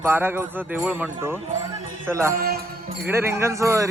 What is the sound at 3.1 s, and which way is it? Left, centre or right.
Speech, centre.